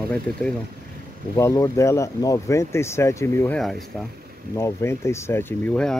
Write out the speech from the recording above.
93 não. O valor dela, 97 mil reais, tá? 97 mil reais.